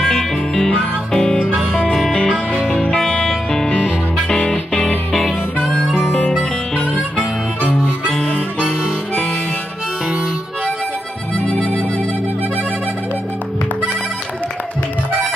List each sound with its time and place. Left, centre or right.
0.0 s music: centre
2.7 s music: left
4.3 s music: left
5.6 s music: centre
6.7 s harmonica: left
8.1 s harmonica: left
11.3 s music: left